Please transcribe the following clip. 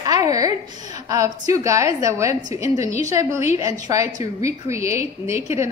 I heard of two guys that went to Indonesia, I believe, and tried to recreate Naked and